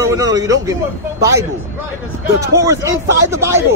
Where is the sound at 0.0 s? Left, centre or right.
Centre.